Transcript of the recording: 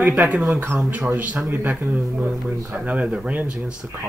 Get back in the win column, Chargers. Time to get back in the win column. Now we have the Rams against the Cardinals.